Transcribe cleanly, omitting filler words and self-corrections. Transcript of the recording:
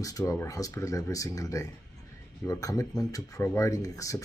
To our hospital every single day. Your commitment to providing exceptional